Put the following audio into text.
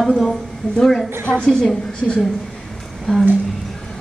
不多，很多人，谢谢谢谢，嗯。